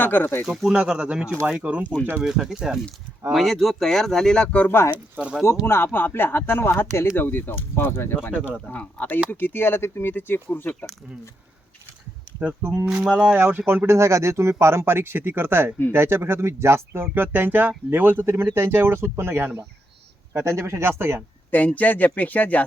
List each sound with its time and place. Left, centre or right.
0.0 s speech: left
0.4 s speech: centre
2.2 s speech: centre
4.9 s speech: centre
5.6 s speech: left
8.6 s speech: centre
12.4 s speech: centre
13.3 s speech: right
21.5 s speech: centre